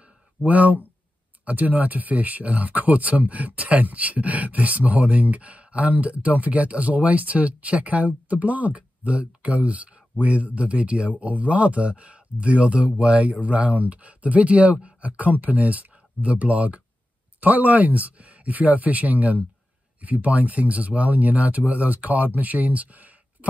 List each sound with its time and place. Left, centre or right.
0.5 s speech: right